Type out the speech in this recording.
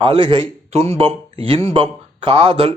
அழுகை, துன்பம், இன்பம், காதல்.